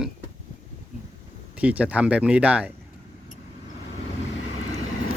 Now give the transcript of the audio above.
ที่จะทำแบบนี้ได้